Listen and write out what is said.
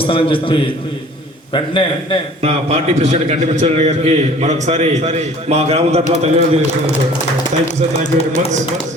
వస్తానని చెప్పి వెంటనే నా పార్టీ ప్రెసిడెంట్ గంటి ముత్యాలరెడ్డి గారికి మరొకసారి మా గ్రామం తరఫున ధన్యవాదాలు తెలుస్తున్నాను sir. Thank you sir, thank you very much.